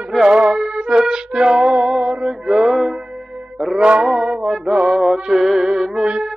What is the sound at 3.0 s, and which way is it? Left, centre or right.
Music, centre.